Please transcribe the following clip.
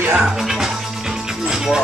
Yeah.